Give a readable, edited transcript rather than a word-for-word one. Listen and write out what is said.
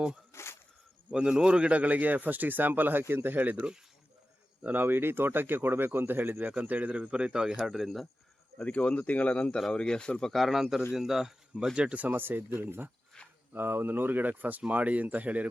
ಒಂದು 100 ಗಿಡಗಳಿಗೆ ಫಸ್ಟಿಗೆ ಸ್ಯಾಂಪಲ್ ಹಾಕಿ ಅಂತ ಹೇಳಿದರು. ನಾವು ಇಡೀ ತೋಟಕ್ಕೆ ಕೊಡಬೇಕು ಅಂತ ಹೇಳಿದ್ವಿ, ಯಾಕಂತ ಹೇಳಿದರೆ ವಿಪರೀತವಾಗಿ ಹರಡ್ರಿಂದ. ಅದಕ್ಕೆ ಒಂದು ತಿಂಗಳ ನಂತರ ಅವರಿಗೆ ಸ್ವಲ್ಪ ಕಾರಣಾಂತರದಿಂದ ಬಜೆಟ್ ಸಮಸ್ಯೆ ಇದ್ದರಿಂದ ಒಂದು 100 ಗಿಡಕ್ಕೆ ಫಸ್ಟ್ ಮಾಡಿ ಅಂತ ಹೇಳಿ.